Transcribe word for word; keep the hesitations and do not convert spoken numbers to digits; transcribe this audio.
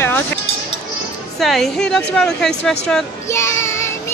Say, who loves a roller coaster restaurant? Yeah.